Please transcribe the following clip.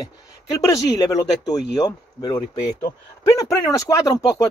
Che il Brasile, ve l'ho detto io, ve lo ripeto, appena prende una squadra un po'